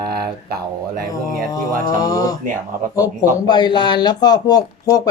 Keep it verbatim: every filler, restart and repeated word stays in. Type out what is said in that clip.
เก่าอะไรพวกเนี้ยที่ว่าชำรุดเนี่ยมาผสม พวกผงใบลานแล้วก็พวกพวก